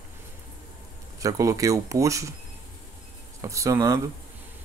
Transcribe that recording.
Já coloquei o push, está funcionando.